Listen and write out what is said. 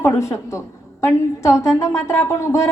पडू शकतो, पण चौथ्यांदा मात्र आपण उभं.